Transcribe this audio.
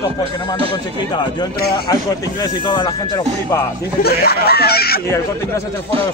Porque no mando con chiquitas. Yo entro al Corte Inglés y toda la gente lo flipa. Dicen que y el Corte Inglés es el foro de